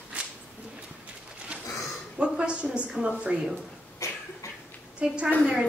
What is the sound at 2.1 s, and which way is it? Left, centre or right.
A woman's voice, centre.